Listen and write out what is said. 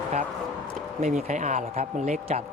ครับ ไม่มีใครอ่านหรอกครับ มันเล็กจัด